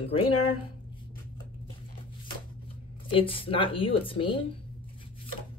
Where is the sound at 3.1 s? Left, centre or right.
Centre.